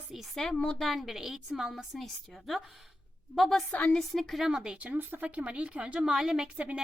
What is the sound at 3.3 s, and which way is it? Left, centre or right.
Speech, centre.